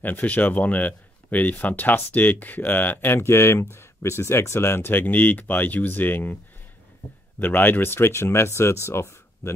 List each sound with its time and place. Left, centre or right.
0.0 s speech: left
7.3 s speech: left